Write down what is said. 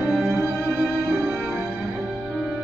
(no speech)